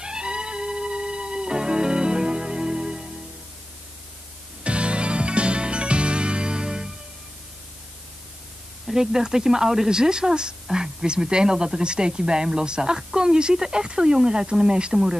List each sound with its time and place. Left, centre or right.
0.0 s music: right
4.6 s music: right
8.9 s speech: centre